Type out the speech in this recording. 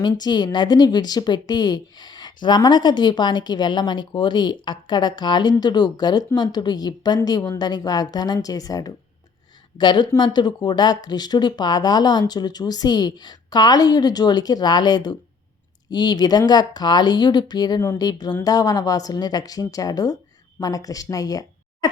క్షమించి నదిని విడిచిపెట్టి రమణక ద్వీపానికి వెళ్ళమని కోరి అక్కడ కాళిందుడు గరుత్మంతుడు ఇబ్బంది ఉందని వాగ్దానం చేశాడు. గరుత్మంతుడు కూడా కృష్ణుడి పాదాల అంచులు చూసి కాళీయుడి జోలికి రాలేదు. ఈ విధంగా కాళీయుడి పీడ నుండి బృందావన వాసుల్ని రక్షించాడు మన కృష్ణయ్య.